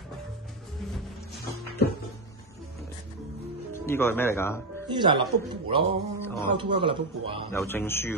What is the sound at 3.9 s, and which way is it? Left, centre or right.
Speech, centre.